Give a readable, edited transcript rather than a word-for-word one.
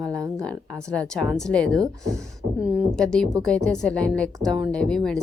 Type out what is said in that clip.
అలా అసలు ఛాన్స్ లేదు. ఇంకా దీపుకైతే సెలైన్లు ఎక్కుతూ ఉండేవి.